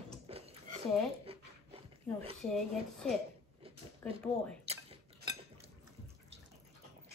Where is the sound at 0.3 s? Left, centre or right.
Centre.